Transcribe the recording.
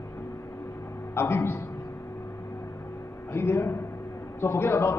Abuse. Are you there? So forget about